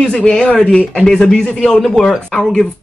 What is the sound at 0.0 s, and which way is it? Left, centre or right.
Speech, centre.